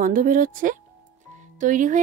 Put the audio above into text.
গন্ধ বেরোচ্ছে। তৈরি হয়ে।